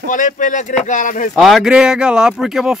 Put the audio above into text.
Falei pra ele agregar lá no restaurante. Agrega lá, porque eu vou